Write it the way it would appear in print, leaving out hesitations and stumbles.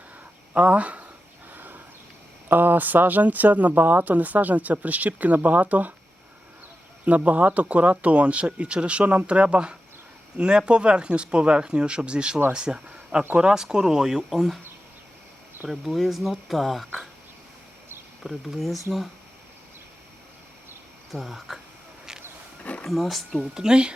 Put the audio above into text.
А саджанця набагато, не саджанця, прищіпки набагато, набагато кора тонша. І через що нам треба не поверхню з поверхнею, щоб зійшлася, а кора з корою. Он приблизно так. Приблизно так. Наступний.